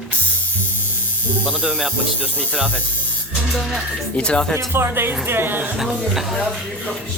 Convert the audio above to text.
Bana dövme yapmak istiyorsun, itiraf et. İtiraf et. 4 days diyor yani.